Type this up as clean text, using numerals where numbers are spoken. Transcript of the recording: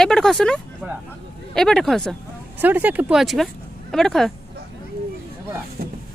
ଏପଟେ ଖସୁନୁ, ଏପଟେ ଖସ। ସେପଟେ ସେ ପୁଅ ଅଛି ବା, ଏପଟେ ଖ।